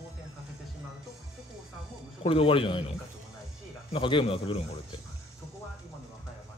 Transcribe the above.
これで終わりじゃないの？なんかゲームで遊べるんこれって。